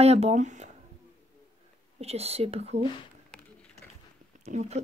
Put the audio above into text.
Bomb, which is super cool. I'll put